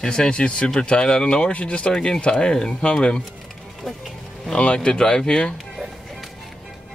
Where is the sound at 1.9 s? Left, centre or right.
Centre.